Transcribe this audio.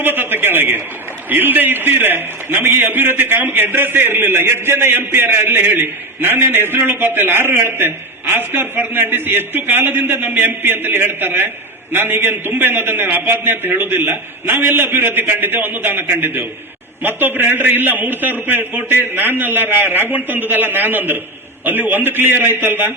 ಬತ್ತತ್ತ ಕೆಳಗೆ. ಇಲ್ಲದೆ ಇದ್ದೀರೆ ನಮಗೆ ಈ ಅಭಿವೃದ್ಧಿ ಕಾಮಕ್ಕೆ ಅಡ್ರೆಸ್ಸೇ ಇರಲಿಲ್ಲ. ಎಷ್ಟು ಜನ MP ಅಲ್ಲಿ ಹೇಳಿ, ನಾನೇನು ಹೆಸರು ಗೊತ್ತಿಲ್ಲ, ಯಾರು ಹೇಳ್ತೆ. ಆಸ್ಕರ್ ಫರ್ನಾಂಡಿಸ್ ಎಷ್ಟು ಕಾಲದಿಂದ ನಮ್ಮ MP ಅಂತೇಳಿ ಹೇಳ್ತಾರೆ. ನಾನು ಈಗೇನು ತುಂಬಾ ಏನದನ್ನ ಆಪಾದನೆ ಅಂತ ಹೇಳುದಿಲ್ಲ. ನಾವೆಲ್ಲ ಅಭಿವೃದ್ಧಿ ಕಂಡಿದ್ದೆವು, ಅನುದಾನ ಕಂಡಿದ್ದೆವು. ಮತ್ತೊಬ್ರು ಹೇಳ್ರೆ ಇಲ್ಲ, 3,000 ರೂಪಾಯಿ ಕೋಟಿ ನಾನಲ್ಲ, ರಾಘವಣ್ ತಂದದಲ್ಲ ನಾನಂದ್ರು. ಅಲ್ಲಿ ಒಂದು ಕ್ಲಿಯರ್ ಆಯ್ತಲ್ದ.